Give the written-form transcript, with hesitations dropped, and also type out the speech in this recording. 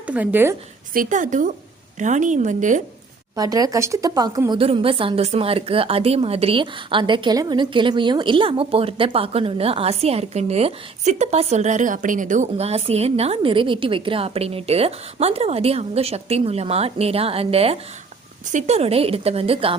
வந்து சித்தார்த்தும் ராணியும் வந்து படுற கஷ்டத்தை பார்க்கும்போது ரொம்ப சந்தோஷமா இருக்கு. அதே மாதிரி அந்த கிழவனும் கிழவியும் இல்லாம போறத பார்க்கணும்னு ஆசையா இருக்குன்னு சித்தப்பா சொல்றாரு. அப்படின்னது உங்க ஆசையை நான் நிறைவேற்றி வைக்கிறேன் அப்படின்னுட்டு மந்திரவாதி அவங்க சக்தி மூலமா நேரா அந்த சித்தரோட இடத்தை வந்து.